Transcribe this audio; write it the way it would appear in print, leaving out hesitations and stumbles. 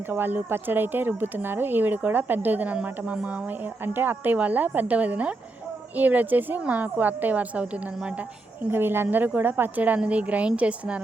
ఇంకా వాళ్ళు పచ్చడి అయితే రుబ్బుతున్నారు. ఈవిడ కూడా పెద్ద వదిన అనమాట, మా మామయ్య అంటే అత్తయ్య వాళ్ళ పెద్ద వదిన. ఈవిడ వచ్చేసి మాకు అత్తయ్య వరుస అవుతుంది అనమాట. ఇంకా వీళ్ళందరూ కూడా పచ్చడి అనేది గ్రైండ్ చేస్తున్నారు.